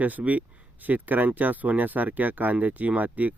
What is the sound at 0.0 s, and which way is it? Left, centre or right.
Speech, right.